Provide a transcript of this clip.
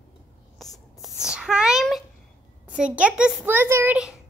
It's time to get this lizard.